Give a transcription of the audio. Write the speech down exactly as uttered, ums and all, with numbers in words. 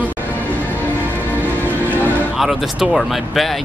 Out of the store, my bag.